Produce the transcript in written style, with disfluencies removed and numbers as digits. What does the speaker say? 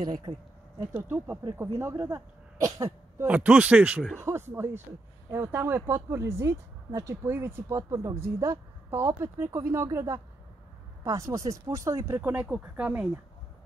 Rekli. Eto tu, pa preko vinograda. A tu ste išli? Tu smo išli. Evo tamo je potporni zid, znači po ivici potpornog zida, pa opet preko vinograda, pa smo se spuštali preko nekog kamenja.